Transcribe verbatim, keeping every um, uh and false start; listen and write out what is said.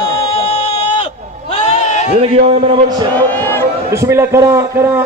जिंदगी होवे मेरा मुर्शिद। बिस्मिल्लाह करा।